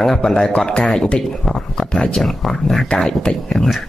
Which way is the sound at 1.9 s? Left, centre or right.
Left.